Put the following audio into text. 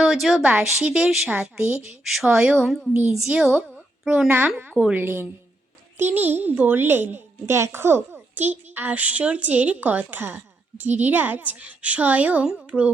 ব্রজবাসীদের সাথে স্বয়ং নিজেও প্রণাম করলেন। তিনি বললেন, দেখো কি আশ্চর্যের কথা, গিরিরাজ স্বয়ং।